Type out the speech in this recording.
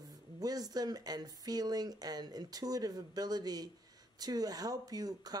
Wisdom and feeling and intuitive ability to help you come.